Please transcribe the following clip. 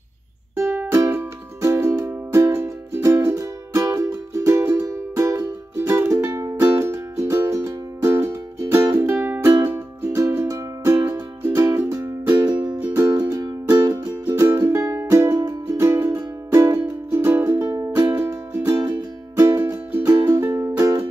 (no speech)